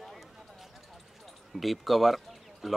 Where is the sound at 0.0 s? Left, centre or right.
Centre.